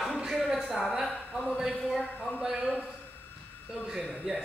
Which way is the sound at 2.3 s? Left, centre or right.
Centre.